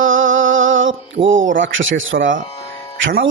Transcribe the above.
ఓ రాక్షసేశ్వర, క్షణం.